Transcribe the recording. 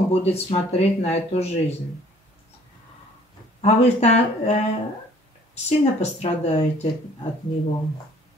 Будет смотреть на эту жизнь. А вы сильно пострадаете от него.